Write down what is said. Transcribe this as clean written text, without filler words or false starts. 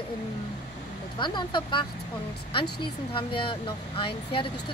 Mit Wandern verbracht und anschließend haben wir noch ein pferdegestütztes